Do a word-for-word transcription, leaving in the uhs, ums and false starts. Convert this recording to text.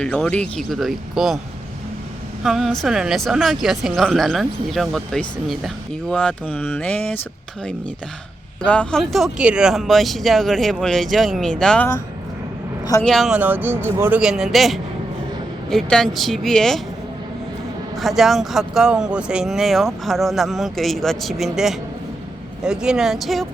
놀이기구도 있고 황순원의 소나기가 생각나는 이런 것도 있습니다. 유아동네 숲터입니다. 제가 황토길을 한번 시작을 해볼 예정입니다. 방향은 어딘지 모르겠는데 일단 집에 가장 가까운 곳에 있네요. 바로 남문교회가 집인데 여기는 체육